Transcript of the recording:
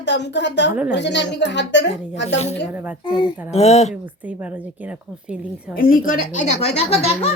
দাও, মুখে হাত দাও। ভালো লাগে। ওই জন্য এমনি করে হাত দেবে, হাত দাও মুখে। ঘরে বাচ্চা আছে তারা অবশ্যই বুঝতেই পারো যে কীরকম ফিলিংস হয়, এমনি করে, এই দেখো, এই দেখো, দেখো।